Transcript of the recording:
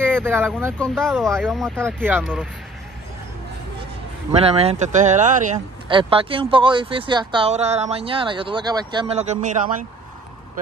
De la Laguna del Condado, ahí vamos a estar alquilándolo. Miren, mi gente, este es el área. El parque es un poco difícil hasta ahora de la mañana. Yo tuve que parquearme lo que es Miramar.